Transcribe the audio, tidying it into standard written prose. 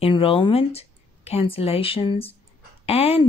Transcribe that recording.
Enrollment, cancellations, and